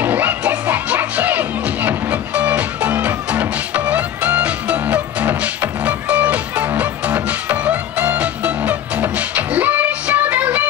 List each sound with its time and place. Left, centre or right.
0.0 s music: right